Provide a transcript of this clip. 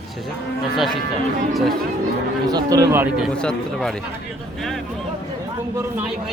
শেষে? 85। 75-এর বাড়িতে। 75 বাড়ি।